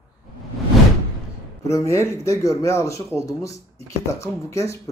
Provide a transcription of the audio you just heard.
Premier Lig'de görmeye alışık olduğumuz iki takım bu kez